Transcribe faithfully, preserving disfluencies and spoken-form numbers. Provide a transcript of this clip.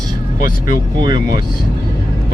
Поспілкуємось.